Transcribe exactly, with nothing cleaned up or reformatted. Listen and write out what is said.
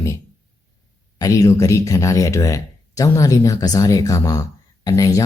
မယ်။အဲ့ဒီလိုကတိခံထားတဲ့အတွက်ကျောင်းသားလေးများကစားတဲ့အခါမှာအနိုင်ရ